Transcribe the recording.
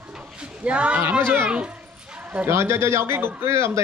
À, ẩm nó xuống ẩm. Rồi cho dâu cái cục cái đồng tiền.